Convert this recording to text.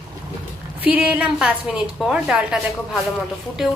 ফিরে এলাম 5 মিনিট পর। ডালটা দেখো ভালো মতো ফুটে।